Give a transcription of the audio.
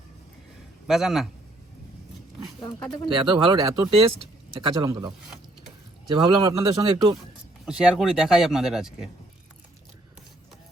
ব্যাস আর না। লঙ্কা দেবো। তো এত ভালো, এত টেস্ট, কাঁচা লঙ্কা দাও, যে ভাবলাম আপনাদের সঙ্গে একটু শেয়ার করি, দেখাই আপনাদের আজকে।